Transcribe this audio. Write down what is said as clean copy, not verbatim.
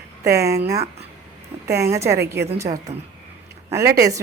തേങ്ങ ചിരകിയതും ചേർത്താണ്. നല്ല ടേസ്റ്റ്.